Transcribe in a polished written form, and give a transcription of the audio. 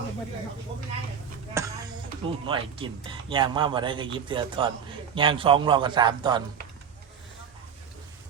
ลุงน้อยกินย่างมาบ่ได้ก็หยิบเทือตอนย่างสองรอบก็สามตอน